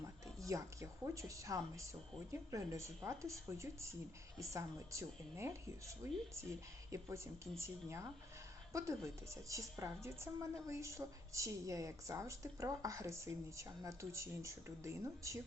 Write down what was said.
Як я хочу саме сьогодні реалізувати свою ціль і саме цю енергію, свою ціль, і потім в кінці дня подивитися, чи справді це в мене вийшло, чи я, як завжди, проагресивничав на ту чи іншу людину, чи